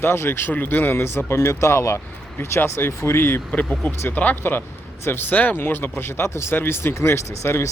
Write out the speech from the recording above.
Навіть якщо людина не запам'ятала під час ейфорії при покупці трактора, це все можна прочитати в сервісній книжці. Сервіс.